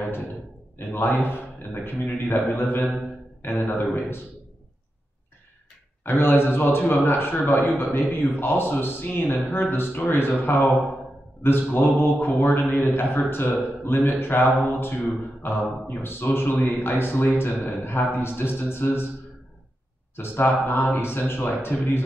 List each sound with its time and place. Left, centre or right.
0.7 s a man's voice: left
6.0 s a man's voice: left
11.7 s a man's voice: left
20.2 s a man's voice: left